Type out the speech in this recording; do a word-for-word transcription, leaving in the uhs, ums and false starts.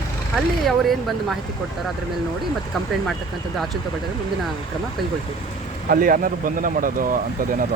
ಅಲ್ಲಿ ಅವ್ರು ಏನು ಬಂದು ಮಾಹಿತಿ ಕೊಡ್ತಾರೋ ಅದ್ರ ಮೇಲೆ ನೋಡಿ ಮತ್ತು ಕಂಪ್ಲೇಂಟ್ ಮಾಡ್ತಕ್ಕಂಥದ್ದು, ಆಕ್ಷನ್ ತಗೊಳ್ತಾರೆ, ಮುಂದಿನ ಕ್ರಮ ಕೈಗೊಳ್ತೀವಿ. ಅಲ್ಲಿ ಯಾರನ್ನಾರು ಬಂಧನ ಮಾಡೋದು ಅಂಥದ್ದು ಏನಾದ್ರು?